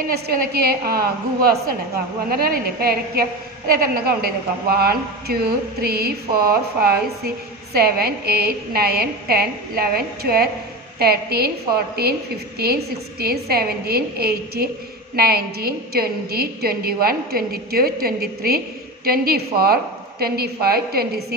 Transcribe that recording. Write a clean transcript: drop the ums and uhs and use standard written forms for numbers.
Next നോക്കിയേ, ആ ഗുവാസ് ആണ്. ആ ഗുവ എന്ന് പറഞ്ഞാൽ പേരയ്ക്ക. അത് എത്ര കൗണ്ട് ചെയ്ത് നോക്കാം. 1 2 3 4 5 6 7 8 9 10 11 12 13 14 15 16 17 18 19 20 21 22 23 24 25 26.